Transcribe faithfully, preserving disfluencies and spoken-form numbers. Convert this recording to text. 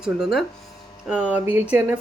കൊണ്ടുവന്ന് വീൽ ചെയറിനെ.